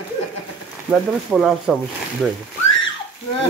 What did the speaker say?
Nadrž po nasamu, bre.